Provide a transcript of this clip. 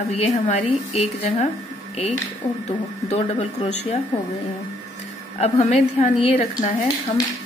अब ये हमारी एक जगह एक और दो, दो डबल क्रोशिया हो गए हैं। अब हमें ध्यान ये रखना है, हम